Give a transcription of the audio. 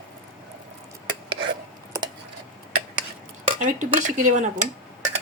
আমি একটু বেশি করে বানাবো।